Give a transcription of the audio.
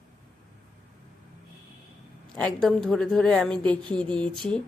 একদম ধরে ধরে আমি দেখিয়ে দিয়েছি।